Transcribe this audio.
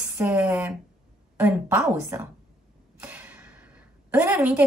În pauză. În anumite